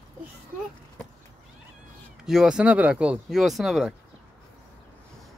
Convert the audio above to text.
İşte. Yuvasına bırak oğlum. Yuvasına bırak.